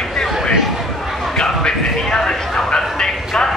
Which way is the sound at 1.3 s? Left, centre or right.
Centre.